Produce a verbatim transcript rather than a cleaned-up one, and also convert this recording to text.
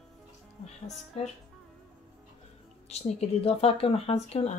حسكر تشني كده إضافة كن حاسكن.